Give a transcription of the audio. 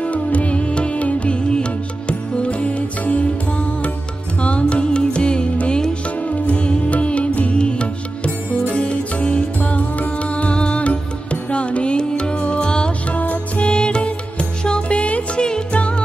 শুনে বিষ করেছি পান, আমি জেনে শুনে বিষ করেছি পান। প্রাণের আশা ছেড়ে সপেছি প্রাণ।